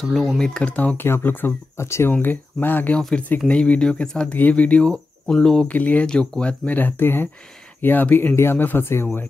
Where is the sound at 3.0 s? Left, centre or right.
Centre.